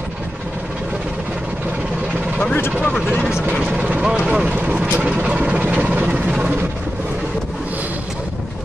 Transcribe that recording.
Там люди плавают, я не вижу, конечно. Плавают, плавают.